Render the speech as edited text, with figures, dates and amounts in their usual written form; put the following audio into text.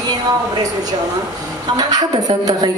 Yên wa û Birêz Ocalan. حدثت.